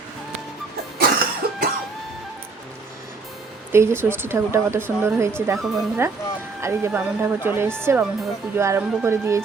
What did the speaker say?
তো এই যে ষষ্ঠী ঠাকুরটা কত সুন্দর হয়েছে দেখো বন্ধুরা। আর এই যে বামুন ঠাকুর চলে এসেছে, বামুন ঠাকুর পুজো আরম্ভ করে দিয়েছে।